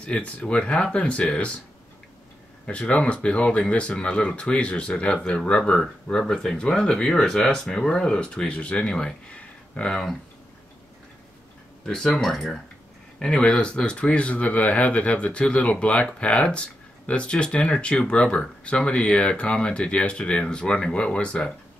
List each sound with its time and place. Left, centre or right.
0.0 s speech: centre
2.6 s speech: centre
11.8 s speech: centre